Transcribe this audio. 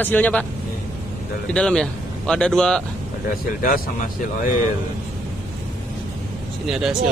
Sealnya Pak? Di dalam ya? Oh, ada dua. Ada seal dust sama seal oil. Sini ada seal.